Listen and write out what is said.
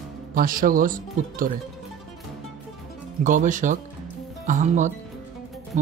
500 গজ উত্তরে। গবেষক আহমদ।